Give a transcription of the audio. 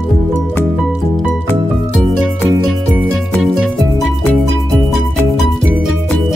(no speech)